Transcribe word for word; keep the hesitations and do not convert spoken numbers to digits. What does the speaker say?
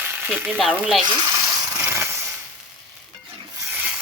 খেতে দারুণ লাগে।